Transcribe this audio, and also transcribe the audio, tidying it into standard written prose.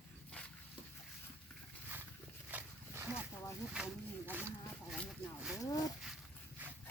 บอกแต่ว่าเฮ็ดบ่มีบัดมาหาแต่ว่าเฮ็ดหนาวเบิด